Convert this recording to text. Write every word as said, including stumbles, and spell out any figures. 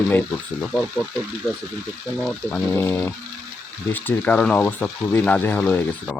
মেঘ করছিল। পরপর টোপ দিতেছে, কিন্তু কোনো টোপ মানে বৃষ্টির কারণে অবস্থা খুবই নাজেহাল হয়ে গেছিল।